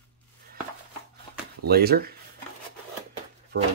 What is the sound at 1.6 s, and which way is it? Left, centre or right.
Speech, right.